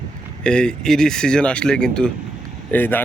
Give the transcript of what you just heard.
এই Irish season আসলে কিন্তু এই ধান।